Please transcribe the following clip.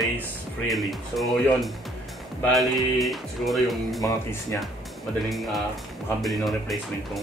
Freely. So, yon. Bali, siguro yung mga keys niya, madaling makabili ng replacement kung